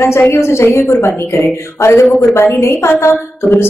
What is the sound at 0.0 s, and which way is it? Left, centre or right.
A woman's voice, left.